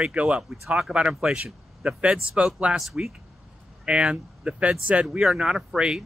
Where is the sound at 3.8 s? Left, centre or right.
Centre.